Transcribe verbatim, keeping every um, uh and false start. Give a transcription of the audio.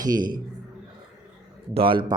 দল।